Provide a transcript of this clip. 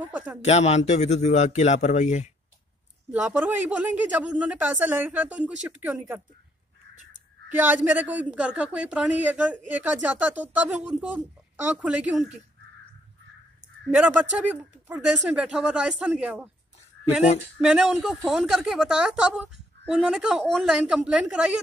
पता नहीं। क्या मानते हो विद्युत विभाग की लापरवाही है? लापरवाही बोलेंगे, जब उन्होंने पैसा लेकर तो उनको शिफ्ट क्यों नहीं करते? कि आज मेरे कोई घर का कोई प्राणी अगर एक आध जाता तो तब उनको आंख खुलेगी उनकी। मेरा बच्चा भी प्रदेश में बैठा हुआ, राजस्थान गया हुआ। मैंने उनको फोन करके बताया, तब उन्होंने कहा ऑनलाइन कंप्लेन कराई।